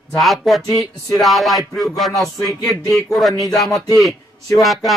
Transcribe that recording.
झापटी सिरालाई प्रयोग गर्न स्वीकृति दिएको र निजामती सेवाका।